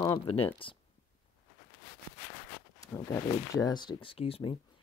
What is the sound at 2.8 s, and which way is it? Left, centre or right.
Speech, centre.